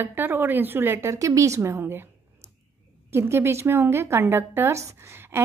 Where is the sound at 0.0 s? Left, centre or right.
Right.